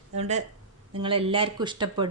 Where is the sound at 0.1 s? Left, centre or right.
Centre.